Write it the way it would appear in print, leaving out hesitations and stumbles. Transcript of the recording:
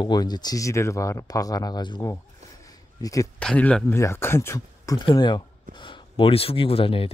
요거 이제 지지대를 박아놔 가지고 이렇게 다니려면 약간 좀 불편해요. 머리 숙이고 다녀야 돼.